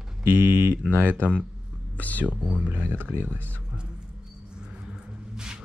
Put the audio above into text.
И на этом все. Ой, блядь, отклеилась, сука.